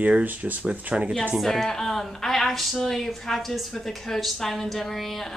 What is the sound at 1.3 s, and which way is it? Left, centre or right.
Speech, centre.